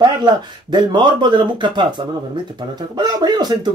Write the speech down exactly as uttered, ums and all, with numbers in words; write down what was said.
Parla del morbo della mucca pazza. Ma no, veramente parla. Ma no, ma io lo sento.